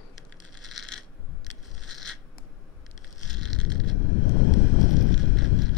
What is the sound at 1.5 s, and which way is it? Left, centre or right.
Scrape, left.